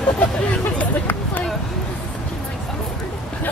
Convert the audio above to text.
Like, this is such a nice board.